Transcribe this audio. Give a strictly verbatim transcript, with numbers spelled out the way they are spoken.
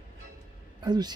אז הוא.